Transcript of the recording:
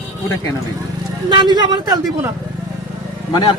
ওটা কেন নেই? না নিলে আমার তেল দিব না। মানে।